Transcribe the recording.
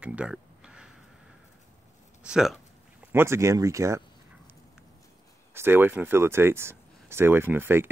Dirt. So, once again, recap. Stay away from the Philetates. Stay away from the fake